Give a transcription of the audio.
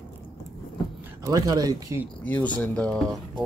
I like how they keep using the